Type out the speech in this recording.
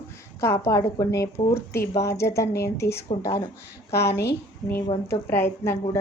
కాపాడుకునే పూర్తి బాధ్యత నేను తీసుకుంటాను. కానీ నీ వంతు ప్రయత్నం కూడా.